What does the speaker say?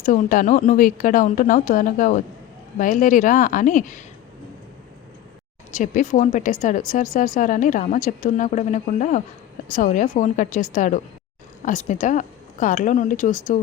ఉంటాను, నువ్వు ఇక్కడ ఉంటున్నావు, తొందరగా బయలుదేరిరా అని చెప్పి ఫోన్ పెట్టేస్తాడు. Sir sir sir అని రామ చెప్తున్నా కూడా వినకుండా శౌర్య ఫోన్ కట్ చేస్తాడు. అస్మిత కారులో నుండి చూస్తూ.